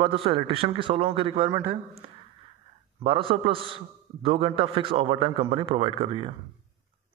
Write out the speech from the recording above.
बाद दोस्तों इलेक्ट्रिशियन की 100 लोगों की रिक्वायरमेंट है। 1200 प्लस 2 घंटा fix over time company provide कर रही है।